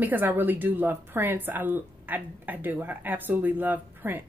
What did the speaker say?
Because I really do love prints. I do. I absolutely love print.